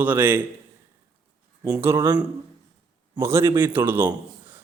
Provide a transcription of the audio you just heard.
தூதரே, உங்களுடன் மகரிபை தொழுதோம்.